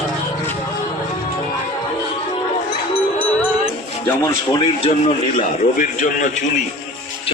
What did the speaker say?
যেমন শনির জন্য নীলা, রবির জন্য চুনি।